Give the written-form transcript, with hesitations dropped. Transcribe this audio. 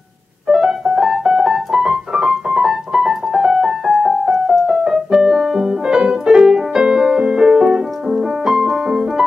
(no speech)